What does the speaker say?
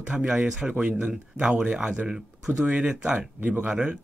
메소포타미아에 살고 있는 나홀의 아들 브두엘의 딸 리브가를